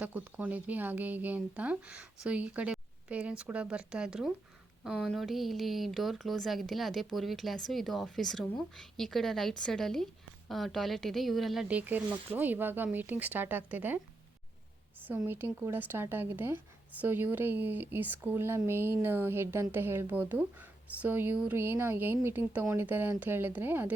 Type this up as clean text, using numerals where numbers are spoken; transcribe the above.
ಕೂತ್ಕೊಂಡಿದ್ವಿ ಹಾಗೆ ಹೀಗೆ ಅಂತ. ಸೊ ಈ ಕಡೆ ಪೇರೆಂಟ್ಸ್ ಕೂಡ ಬರ್ತಾಯಿದ್ರು. ನೋಡಿ, ಇಲ್ಲಿ ಡೋರ್ ಕ್ಲೋಸ್ ಆಗಿದ್ದಿಲ್ಲ, ಅದೇ ಪೂರ್ವಿ ಕ್ಲಾಸು. ಇದು ಆಫೀಸ್ ರೂಮು. ಈ ಕಡೆ ರೈಟ್ ಸೈಡಲ್ಲಿ ಟಾಯ್ಲೆಟ್ ಇದೆ. ಇವರೆಲ್ಲ ಡೇ ಕೇರ್ ಮಕ್ಕಳು. ಇವಾಗ ಮೀಟಿಂಗ್ ಸ್ಟಾರ್ಟ್ ಆಗ್ತಿದೆ. ಸೊ ಮೀಟಿಂಗ್ ಕೂಡ ಸ್ಟಾರ್ಟ್ ಆಗಿದೆ. ಸೊ ಇವರೇ ಈ ಸ್ಕೂಲ್ನ ಮೇಯ್ನ್ ಹೆಡ್ ಅಂತ ಹೇಳ್ಬೋದು. ಸೊ ಇವರು ಏನು ಮೀಟಿಂಗ್ ತೊಗೊಂಡಿದ್ದಾರೆ ಅಂತ ಹೇಳಿದ್ರೆ ಅದೇ.